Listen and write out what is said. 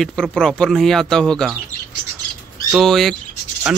पर प्रॉपर नहीं आता होगा तो एक।